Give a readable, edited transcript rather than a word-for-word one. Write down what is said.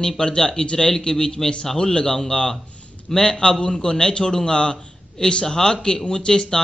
प्रजा इजराइल के बीच में साहुल लगाऊंगा। मैं अब उनको नहीं छोड़ूंगा। इसहाक के ऊंचे स्थान।